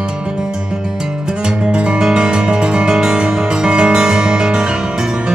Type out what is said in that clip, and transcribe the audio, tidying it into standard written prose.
(no speech)